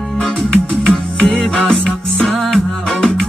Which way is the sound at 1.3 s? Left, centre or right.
Centre.